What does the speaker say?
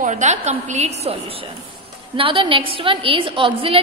For the complete solution. Now the next one is auxiliary.